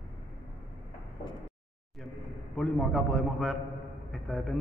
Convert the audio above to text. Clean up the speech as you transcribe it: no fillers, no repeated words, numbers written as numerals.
Bien, por último acá podemos ver esta dependencia.